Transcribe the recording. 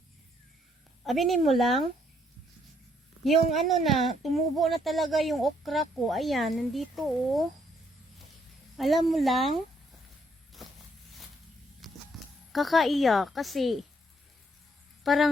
Aminin mo lang, yung ano na, tumubo na talaga yung okra ko. Ayan, nandito oh. Alam mo lang, kakaiyak kasi parang.